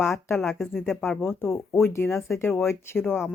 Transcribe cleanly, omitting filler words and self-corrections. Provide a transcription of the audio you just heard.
8টা luggage নিতে পারবো। তো ওই ডিনার সেটের ওয়েট ছিল।